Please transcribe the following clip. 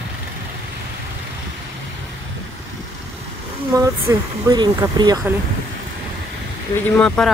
Молодцы, быренько приехали. Видимо, пора.